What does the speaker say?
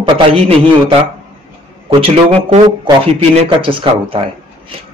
पता ही नहीं होता। कुछ लोगों को कॉफ़ी पीने का चस्का होता है।